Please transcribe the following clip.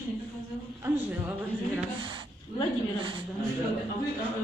Как вас зовут? Анжела Владимировна. Владимировна, да. А вы